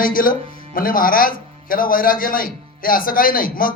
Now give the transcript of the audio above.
नाही केलं? म्हणले महाराज ह्याला वैराग्य नाही, हे असं काही नाही. मग?